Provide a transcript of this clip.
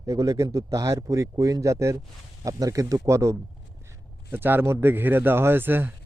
এগুলো কিন্তু তাহেরপুরি কুইন জাতের আপনার কিন্তু কদম। চার মধ্যে ঘিরে দেওয়া হয়েছে।